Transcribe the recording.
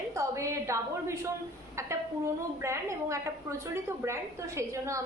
তবে ডাবর ভীষণ একটা পুরনো ব্র্যান্ড এবং একটা প্রচলিত ব্র্যান্ড, তো সেই জন্য আমি